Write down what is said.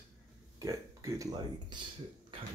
Get good light. It kind